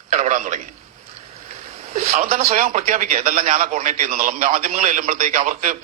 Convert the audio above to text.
ഇടപെടാൻ തുടങ്ങി. അവൻ തന്നെ സ്വയം പ്രഖ്യാപിക്കുക, ഇതെല്ലാം ഞാനാ കോർഡിനേറ്റ് ചെയ്യുന്നുള്ള. മാധ്യമങ്ങൾ ചെല്ലുമ്പോഴത്തേക്ക് അവർക്ക്